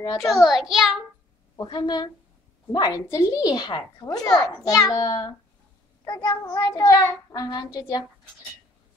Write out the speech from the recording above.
浙江。我看看，妈人真厉害，可不是咋的了？浙江在这儿啊，浙江。